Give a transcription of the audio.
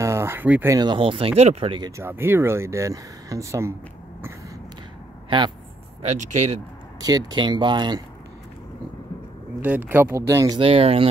Repainted the whole thing. Did a pretty good job. He really did. And some half-educated kid came by and did a couple dings there, and